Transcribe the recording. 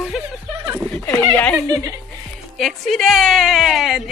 Accident.